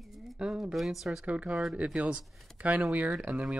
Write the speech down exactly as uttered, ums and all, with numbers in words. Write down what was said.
Uh, Brilliant Stars code card. It feels kind of weird. And then we